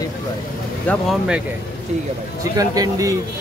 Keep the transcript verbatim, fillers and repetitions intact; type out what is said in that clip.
सब home made है। ठीक है भाई। Chicken candy.